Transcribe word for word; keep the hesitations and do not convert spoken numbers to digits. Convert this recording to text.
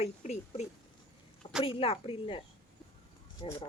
இப்படி இப்படி, அப்படி இல்லை, அப்படி இல்லை.